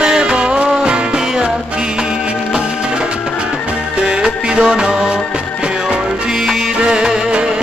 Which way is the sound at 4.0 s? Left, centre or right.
Centre.